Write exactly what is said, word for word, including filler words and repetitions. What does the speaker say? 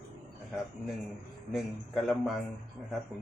นะครับหนึ่งหนึ่งกะละมังนะครับผม